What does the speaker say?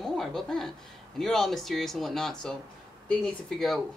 More about that. And you're all mysterious and whatnot, so they need to figure out.